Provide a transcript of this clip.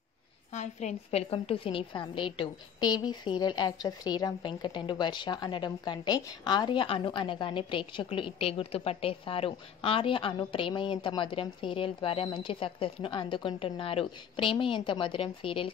Hi friends, welcome to Cine Family 2. TV serial actress Sriram Venkat and Varsha అనడం కంటే ఆర్య అను అనగానే ప్రేక్షకులు ఇట్టే గుర్తుపట్టేశారు. ఆర్య అను ప్రేమ ఎంత మధురం సీరియల్ ద్వారా మంచి సక్సెస్ను అందుకుంటున్నారు. ప్రేమ ఎంత మధురం సీరియల్.